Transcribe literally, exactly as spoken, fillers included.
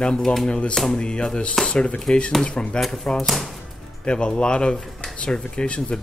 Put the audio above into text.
Down below, I'm going to list some of the other certifications from Bakkafrost. They have a lot of certifications. The